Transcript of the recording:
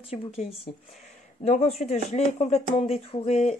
Petit bouquet ici. Donc ensuite, je l'ai complètement détouré.